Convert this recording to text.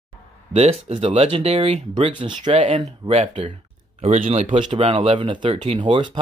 This is the legendary Briggs & Stratton Raptor. Originally pushed around 11 to 13 horsepower.